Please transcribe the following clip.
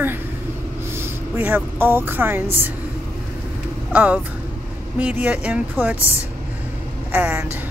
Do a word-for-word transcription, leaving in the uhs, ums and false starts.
We have all kinds of media inputs and